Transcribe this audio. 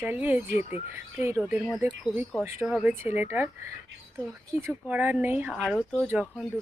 চালিয়ে যেতে। তো এই রোদের মধ্যে খুবই কষ্ট হবে ছেলেটার, তো কিছু করার নেই। আরও তো যখন।